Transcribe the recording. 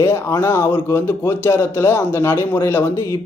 ஆனால் அவருக்கு வந்து கோச்சாரத்தில் அந்த நடைமுறையில் வந்து.